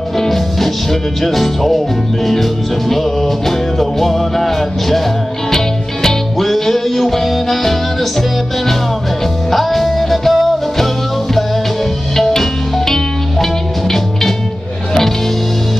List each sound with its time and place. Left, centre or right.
0.2 s music: centre
2.9 s music: centre
6.0 s music: centre
9.5 s music: centre
12.2 s music: centre